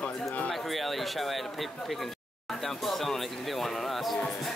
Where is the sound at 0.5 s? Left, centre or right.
Centre.